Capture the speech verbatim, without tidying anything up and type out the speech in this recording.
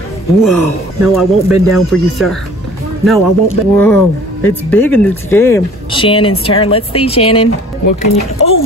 Whoa. No, I won't bend down for you, sir. No, I won't bend. Whoa, it's big in this game. Shannon's turn. Let's see, Shannon. What can you, oh.